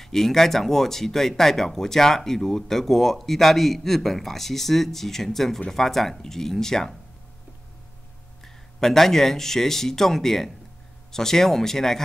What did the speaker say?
也应该掌握其对代表国家，例如德国、意大利、日本法西斯集权政府的发展以及影响。本单元学习重点，首先我们先来看。